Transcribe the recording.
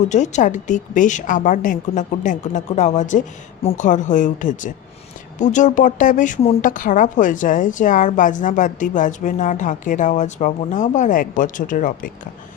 পুজোয় চারিদিক বেশ আবার ঢ্যাঙ্কুনাকুর ঢ্যাঙ্কুনাকুর আওয়াজে মুখর হয়ে উঠেছে। পুজোর পরটায় বেশ মনটা খারাপ হয়ে যায় যে আর বাজনা বাদ্যি বাজবে না, ঢাকের আওয়াজ পাবো না, আবার এক বছরের অপেক্ষা।